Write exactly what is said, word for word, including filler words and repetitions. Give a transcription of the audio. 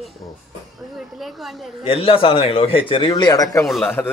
ഒരു വീട്ടിലേക്ക് വേണ്ട എല്ലാ സാധനങ്ങളും. ഓക്കെ, ചെറിയുള്ളി അടക്കമുള്ള അത്.